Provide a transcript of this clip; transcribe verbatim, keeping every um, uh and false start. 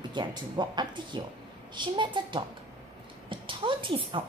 Began to walk up the hill. She met a dog. A tortoise out.